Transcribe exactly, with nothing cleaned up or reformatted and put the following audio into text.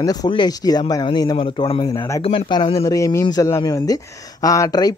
வந்து full HD தான் பாருங்க வந்து இந்த மாதிரி டோர்னமெண்ட் நடக்கும். அண்ட் பாருங்க வந்து நிறைய மீம்ஸ் எல்லாமே வந்து ட்ரை.